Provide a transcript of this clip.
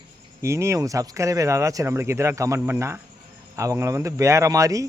இனி உங்கள் சப்ஸ்கிரைபர் யாராச்சும் நம்மளுக்கு எதிராக கமெண்ட் பண்ணால் அவங்கள வந்து வேறு மாதிரி.